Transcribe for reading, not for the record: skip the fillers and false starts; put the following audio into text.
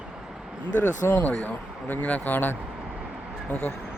എന്ത് രസമാണെന്നറിയാമോ അവിടെ ഇങ്ങനെ കാണാൻ. നോക്കാം.